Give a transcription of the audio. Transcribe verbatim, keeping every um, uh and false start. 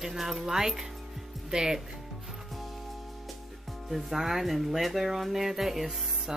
And I like that design and leather on there. That is so